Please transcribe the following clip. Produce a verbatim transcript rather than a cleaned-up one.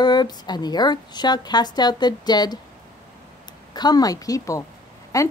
Herbs, and the earth shall cast out the dead. Come, my people.